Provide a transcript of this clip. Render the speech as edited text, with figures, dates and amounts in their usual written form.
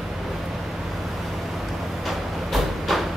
(no speech)